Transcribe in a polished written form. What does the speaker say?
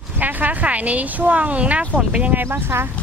การค้าขายในช่วงหน้าฝนเป็นยังไงบ้างคะ?